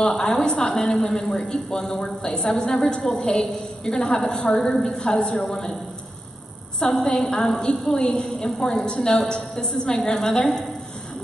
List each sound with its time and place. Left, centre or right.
0.0 s a woman's voice: centre
6.9 s a woman's voice: centre